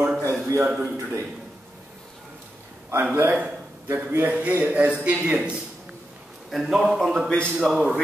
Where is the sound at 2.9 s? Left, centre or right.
Right.